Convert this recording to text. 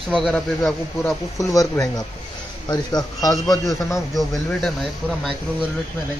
वगैरह पे भी आपको पूरा आपको फुल वर्क रहेगा आपको। और इसका खास बात जो है ना, जो वेलवेट है ना, ये पूरा माइक्रो वेलवेट में रहेगा।